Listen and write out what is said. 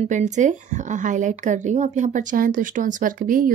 Paint से highlight कर रही हूँ। आप यहाँ पर चाहें तो स्टोन्स वर्क भी।